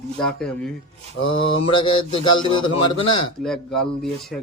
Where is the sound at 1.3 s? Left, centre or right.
Centre.